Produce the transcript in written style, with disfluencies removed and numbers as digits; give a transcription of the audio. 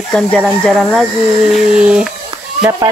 Jalan-jalan lagi. Dapat.